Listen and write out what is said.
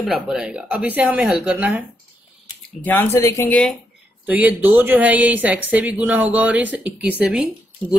बराबर आएगा। अब इसे हमें हल करना है। ध्यान से देखेंगे तो ये 2 जो है ये इस x से भी गुना होगा और इस 21 से भी गुना।